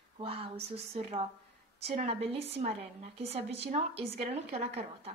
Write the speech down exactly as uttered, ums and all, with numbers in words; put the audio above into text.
Wow, sussurrò. C'era una bellissima renna che si avvicinò e sgranocchiò la carota.